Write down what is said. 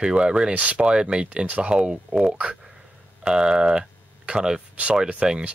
Who really inspired me into the whole orc kind of side of things.